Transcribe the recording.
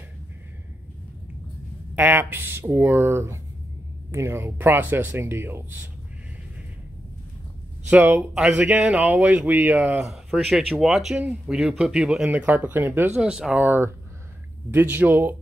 apps or, you know, processing deals. So, as again, always, we appreciate you watching. We do put people in the carpet cleaning business. Our digital